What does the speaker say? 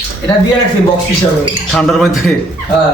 এটা দিয়ে রাখছি বক্স হিসাবে। ঠান্ডার মধ্যে। হ্যাঁ।